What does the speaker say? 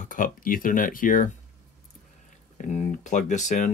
Hook up Ethernet here and plug this in.